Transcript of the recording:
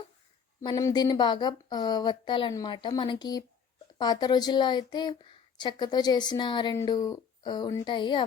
మనం దీన్ని బాగా వత్తాలన్నమాట. మనకి పాత రోజుల్లో అయితే చెక్కతో చేసిన రెండు ఉంటాయి.